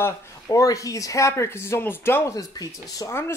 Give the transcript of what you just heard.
Or he's happier because he's almost done with his pizza. So I'm just